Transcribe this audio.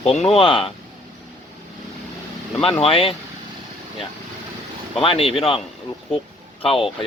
ผงนัว น้ำมันหอย เนี่ย ประมาณนี้พี่น้อง คลุกเข้า